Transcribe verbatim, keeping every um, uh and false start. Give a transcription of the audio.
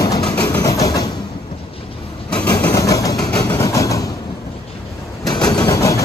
(no speech)